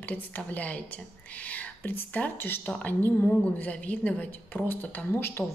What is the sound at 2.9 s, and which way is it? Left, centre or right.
A woman's voice, left.